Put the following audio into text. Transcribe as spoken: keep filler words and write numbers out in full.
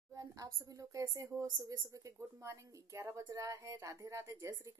आप सभी लोग कैसे हो? सुबह सुबह के गुड मॉर्निंग, ग्यारह बज रहा है। राधे राधे, जय श्री।